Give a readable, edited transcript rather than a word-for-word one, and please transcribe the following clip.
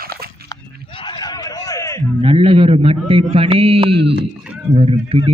நல்லதொரு மட்டை பணி, ஒரு பிடி.